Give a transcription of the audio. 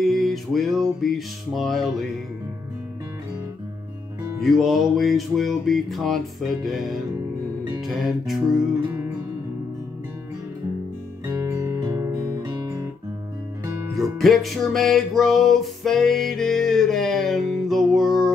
Will be smiling. You always will be confident and true. Your picture may grow faded and the world.